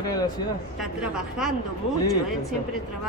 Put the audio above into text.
De la ciudad. Está trabajando mucho, Sí, él siempre trabaja.